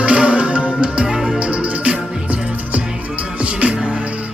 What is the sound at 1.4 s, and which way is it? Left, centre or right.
Music, right.